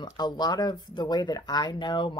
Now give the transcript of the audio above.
A lot of the way that I know